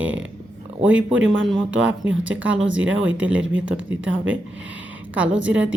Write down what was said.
ওই পরিমাণ মতো আপনি হচ্ছে কালো জিরা ওই তেলের ভেতর দিতে হবে। কালো জিরা।